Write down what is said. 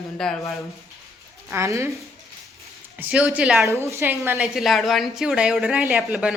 डाळ वाळून. आणि शेवचे लाडू, शेंगदाण्याचे लाडू आणि चिवडा एवढं राहिले आपलं.